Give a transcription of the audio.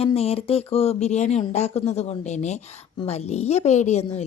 ഞാൻ നേരത്തെ ബിരിയാണി ഉണ്ടാക്കുന്നത് കൊണ്ട് തന്നെ വലിയ പേടിയൊന്നുമില്ല.